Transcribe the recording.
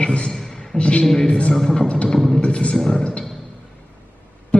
As she made herself comfortable and lit a cigarette.